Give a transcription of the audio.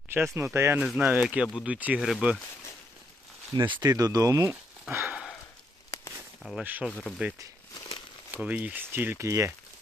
Чесно, та я не знаю, як я буду ці гриби нести додому. Але що зробити, коли їх стільки є?